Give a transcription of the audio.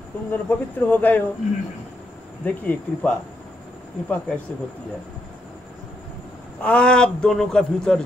तुम दोनों पवित्र हो गए हो। देखिए कृपा, कृपा कैसे होती है। आप दोनों का भीतर।